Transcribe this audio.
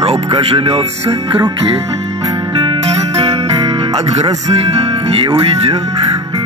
Робко жмется к руке, от грозы не уйдешь.